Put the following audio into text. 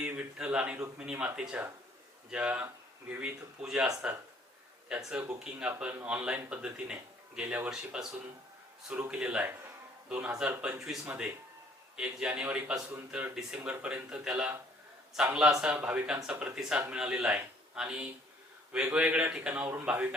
विठ्ठल आणि रुक्मिणी मातेच्या ज्या विविध पूजा असतात, त्याचं बुकिंग आपण ऑनलाईन पद्धतीने गेल्या वर्षीपासून सुरू केलेलं आहे. 2025मध्ये 1 जानेवारीपासून तर डिसेंबरपर्यंत त्याला चांगला असा भाविकांचा प्रतिसाद मिळालेला आहे आणि वेगवेगळ्या ठिकाणावरून भाविकांनी.